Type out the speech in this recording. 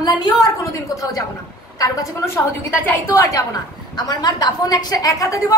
নিয়েও আর কোনোদিন কোথাও যাব না, কারো কাছে কোনো সহযোগিতা চাইতেও আর যাব না। আমার মার দাফন এক হাতে দিব।